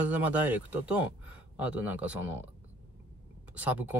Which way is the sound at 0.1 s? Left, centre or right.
Centre.